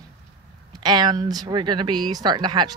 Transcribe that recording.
And we're going to be starting to hatch